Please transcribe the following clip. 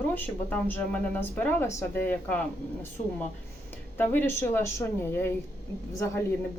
Гроші, бо там вже в мене назбиралася деяка сума. Та вирішила, що ні, я їх взагалі не